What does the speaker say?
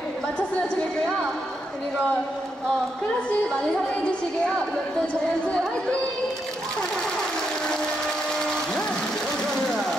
맞췄으면 좋겠고요. 그리고 클래시 많이 사랑해주시고요. 롯데 자이언츠 화이팅! 네, 감사합니다.